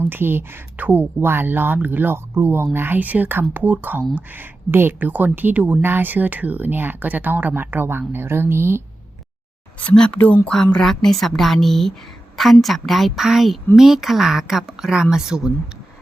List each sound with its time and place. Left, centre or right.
0.0 s speech: right
0.8 s speech: right
1.2 s speech: right
2.1 s speech: right
3.0 s speech: right
9.9 s a woman's voice: centre